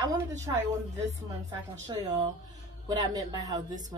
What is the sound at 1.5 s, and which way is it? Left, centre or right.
A woman's voice, centre.